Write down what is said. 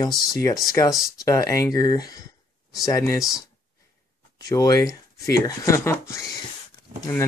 You also see you got disgust, anger, sadness, joy, fear. And then